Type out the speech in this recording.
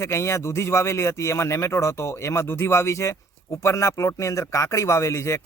કે અહીંયા દૂધી જ વાવેલી હતી, એમાં નેમેટોડ હતો, એમાં દૂધી વાવી છે. ઉપરના પ્લોટની અંદર કાકડી વાવેલી છે.